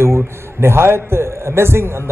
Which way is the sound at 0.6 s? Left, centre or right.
Right.